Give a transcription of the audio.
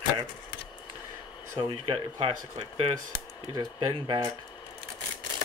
Okay. So you've got your plastic like this. You just bend back.